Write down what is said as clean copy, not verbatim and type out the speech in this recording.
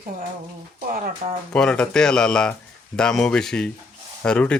পরোটা। পরোটা তেল আলা, দামও বেশি, আর রুটি।